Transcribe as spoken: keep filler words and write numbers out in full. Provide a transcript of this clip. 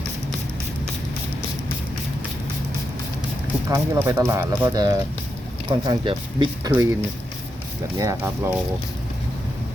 ทุกครั้งที่เราไปตลาดเราก็จะ ค่อนข้างจะ big clean แบบนี้ครับเรา